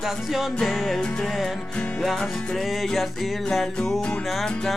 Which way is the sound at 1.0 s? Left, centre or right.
Centre.